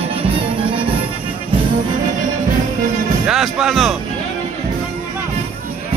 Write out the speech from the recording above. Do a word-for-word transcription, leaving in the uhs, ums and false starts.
Γεια σας Πάνο.